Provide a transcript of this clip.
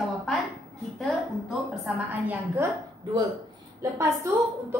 Jawapan kita untuk persamaan yang kedua. Lepas tu untuk